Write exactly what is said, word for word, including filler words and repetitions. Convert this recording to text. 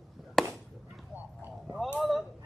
All up.